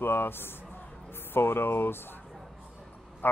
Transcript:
Photos.